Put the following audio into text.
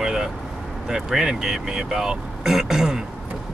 That Brandon gave me about.